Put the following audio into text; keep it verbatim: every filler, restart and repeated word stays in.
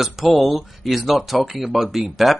Paul is not talking about being baptized.